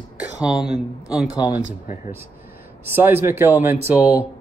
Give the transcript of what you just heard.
Common, uncommons, and rares. Seismic Elemental.